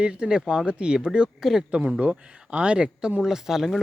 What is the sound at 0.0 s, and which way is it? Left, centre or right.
Speech, right.